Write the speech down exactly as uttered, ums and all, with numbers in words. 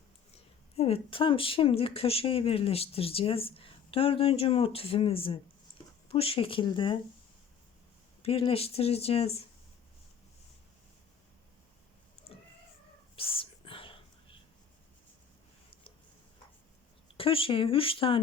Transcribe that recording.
Evet, tam şimdi köşeyi birleştireceğiz. Dördüncü motifimizi bu şekilde birleştireceğiz. Bismillahirrahmanirrahim. Köşeye üç tane.